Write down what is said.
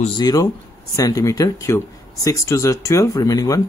centimeter cube. 6 2 12, remaining 1.